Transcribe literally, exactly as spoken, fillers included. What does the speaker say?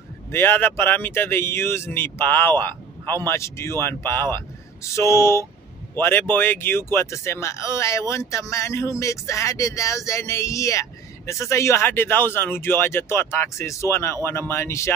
The other parameter they use ni per hour. How much do you earn per hour? So warembo wengi huku watasema, "Oh, I want a man who makes a hundred thousand a year." Na sasa hiyo one hundred thousand hujua wajatoa taxes, so wana, wanamaanisha.